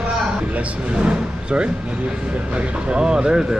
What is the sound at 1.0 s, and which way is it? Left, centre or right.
Speech, right.